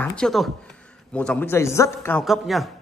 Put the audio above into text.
8 chiếc thôi. Một dòng mic dây rất cao cấp nha.